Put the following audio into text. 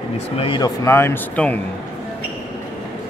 It is made of limestone.